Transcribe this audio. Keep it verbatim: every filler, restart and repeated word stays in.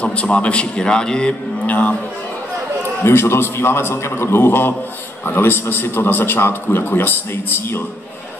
Tom, co máme všichni rádi. My už o tom zpíváme celkem jako dlouho a dali jsme si to na začátku jako jasný cíl.